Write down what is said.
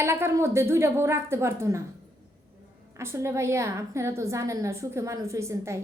এলাকার মধ্যে দুইটা বউ রাখতে পারতো না। আসলে ভাইয়া আপনারা তো জানেন না, সুখে মানুষ হয়েছেন তাই।